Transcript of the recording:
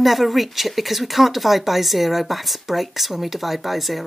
Never reach it because we can't divide by 0. Maths breaks when we divide by 0.